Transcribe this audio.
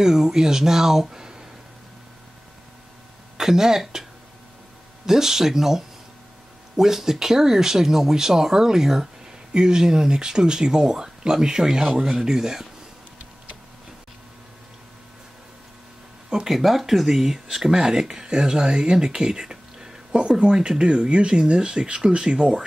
Do is now connect this signal with the carrier signal we saw earlier using an exclusive OR. Let me show you how we're going to do that. Okay, back to the schematic as I indicated. What we're going to do using this exclusive OR.